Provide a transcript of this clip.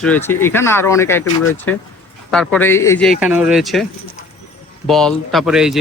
রয়েছে, এখানে আরো অনেক আইটেম রয়েছে। তারপরে এই যে এখানেও রয়েছে বল, তারপরে এই যে।